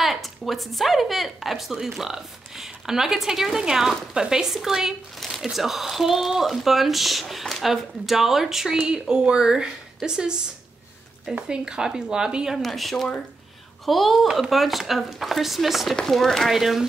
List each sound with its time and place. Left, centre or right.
0.0 s speech: centre
11.4 s speech: centre
12.6 s speech: centre
16.0 s speech: centre